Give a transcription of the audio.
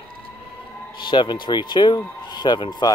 732-75.